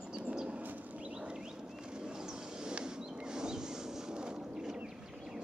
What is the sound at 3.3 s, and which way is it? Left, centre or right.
Vehicle, centre.